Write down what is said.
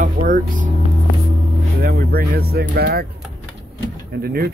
Works. And then we bring this thing back, and the new